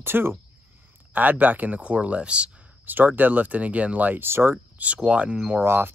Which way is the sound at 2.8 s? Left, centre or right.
Right.